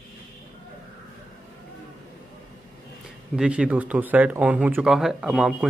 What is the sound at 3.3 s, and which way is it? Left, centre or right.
Speech, centre.